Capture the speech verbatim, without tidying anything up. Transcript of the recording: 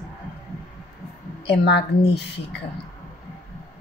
É magnífica.